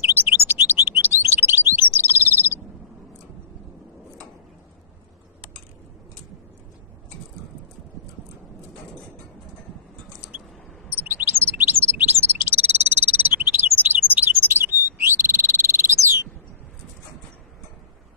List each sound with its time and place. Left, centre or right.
0.0 s chirp: right
10.9 s bird: right